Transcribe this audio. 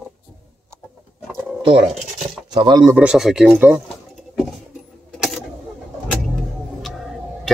Τώρα θα βάλουμε μπρος το αυτοκίνητο. Και